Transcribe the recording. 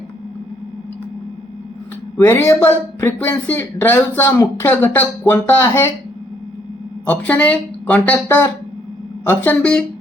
Variable frequency ड्राईव्हचा मुख्य घटक कोणता आहे? Option A, contactor. Option B.